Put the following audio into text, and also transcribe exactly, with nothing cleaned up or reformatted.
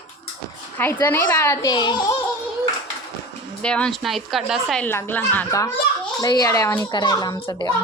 खायचं नाही बाळा ते. देवांश ना इतका डसायला लागला ना आता, लई येड्यावानी करायला आमचा देवांश.